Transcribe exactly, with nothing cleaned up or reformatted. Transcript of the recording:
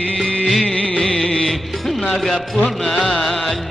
Να αγαπώ να.